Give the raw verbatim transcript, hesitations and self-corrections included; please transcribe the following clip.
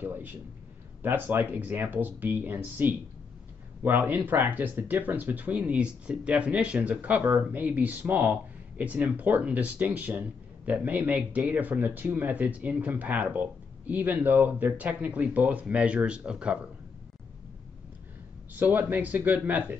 Calculation. That's like examples B and C. While in practice the difference between these t- definitions of cover may be small, it's an important distinction that may make data from the two methods incompatible, even though they're technically both measures of cover. So what makes a good method?